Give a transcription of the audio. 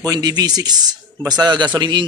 Hindi V6. Basta gasoline.